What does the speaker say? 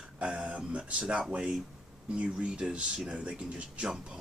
So that way new readers, you know, they can just jump